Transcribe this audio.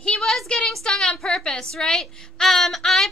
He was getting stung on purpose, right? I